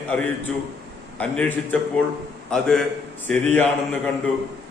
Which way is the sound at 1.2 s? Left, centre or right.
Centre.